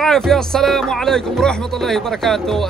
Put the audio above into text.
العافية. السلام عليكم ورحمة الله وبركاته.